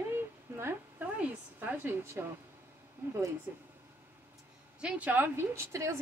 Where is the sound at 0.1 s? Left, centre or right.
Right.